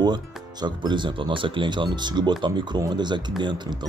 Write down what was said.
Só que, por exemplo, a nossa cliente ela não conseguiu botar o micro-ondas aqui dentro, então.